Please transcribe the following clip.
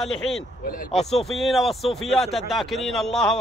الصالحين الصوفيين والصوفيات الذاكرين الله.